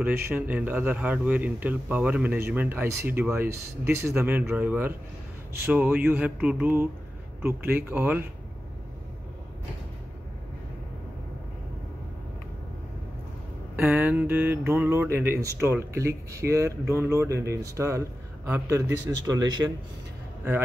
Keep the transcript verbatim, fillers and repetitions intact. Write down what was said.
And other hardware Intel Power Management I C device. This is the main driver. So you have to do to click all and uh, download and install. Click here, download and install. After this installation, uh,